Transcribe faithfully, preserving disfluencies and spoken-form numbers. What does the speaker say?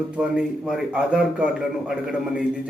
ప్రభుత్వాన్ని వారి ఆధార్ కార్డులను అడగడం అనేది.